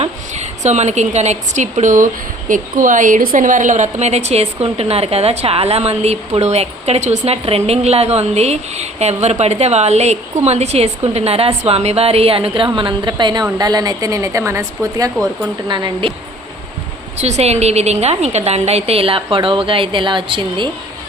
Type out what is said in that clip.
So మనకి ఇంకా next ఇప్పుడు ఎక్కువ 7 శనివారాల వ్రతం అయితే చేసుకుంటున్నారు కదా చాలామంది. ఇప్పుడు ఎక్కడ చూసినా ట్రెండింగ్ లాగా ఉంది, ఎవరు పడితే వాళ్ళే ఎక్కువ మంది చేసుకుంటున్నారు. ఆ స్వామివారి అనుగ్రహం మనందరిపైన ఉండాలని అయితే నేనైతే మనస్ఫూర్తిగా కోరుకుంటున్నానండి. చూసేయండి ఈ విధంగా. ఇంకా దండ అయితే ఇలా పొడవుగా అయితే ఇలా వచ్చింది.